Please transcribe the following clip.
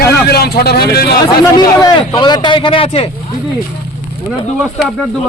দিলাম ছটা ফ্যামিলি। তোমাদেরটা এখানে আছে। দিদি, ওনার দু বস্তা, আপনার দু।